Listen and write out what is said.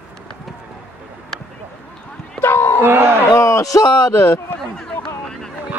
Oh, schade.